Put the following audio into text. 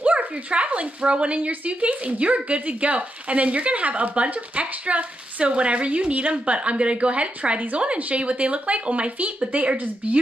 Or if you're traveling, throw one in your suitcase and you're good to go. And then you're gonna have a bunch of extra, so whenever you need them. But I'm gonna go ahead and try these on and show you what they look like on my feet. But they are just beautiful.